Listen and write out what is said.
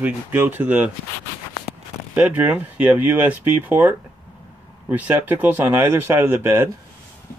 We go to the bedroom. You have USB port, receptacles on either side of the bed.